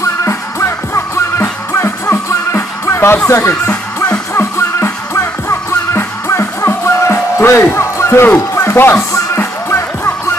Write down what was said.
5 seconds. 3, 2, 1.